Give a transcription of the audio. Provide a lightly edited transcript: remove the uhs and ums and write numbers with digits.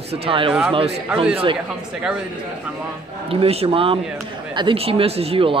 The title is most I really don't get homesick. I really just miss my mom. You miss your mom? Yeah. I think she misses you a lot.